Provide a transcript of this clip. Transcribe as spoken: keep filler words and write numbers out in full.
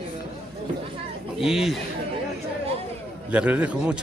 Y le agradezco mucho.